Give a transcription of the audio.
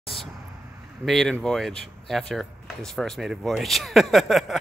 Maiden voyage after his first maiden voyage.